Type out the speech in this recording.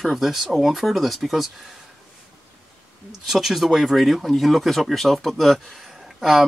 Of this or one third of this, because such is the way of radio, and you can look this up yourself, but the